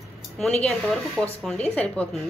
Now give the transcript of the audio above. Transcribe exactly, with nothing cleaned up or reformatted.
మునిగేంత వరకు పోసుకోండి, సరిపోతుంది.